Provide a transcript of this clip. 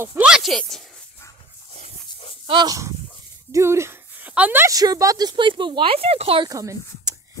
Watch it! Oh, dude, I'm not sure about this place, but why is there a car coming?